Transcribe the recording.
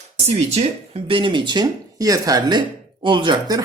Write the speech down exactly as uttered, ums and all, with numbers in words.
switch'i benim için yeterli olacaktır.